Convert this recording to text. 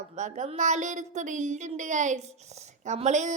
നമുക്ക് നല്ലൊരു ത്രില്ലുണ്ട് ഗൈസ്. നമ്മൾ.